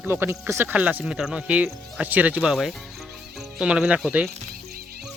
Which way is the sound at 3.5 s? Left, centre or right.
Centre.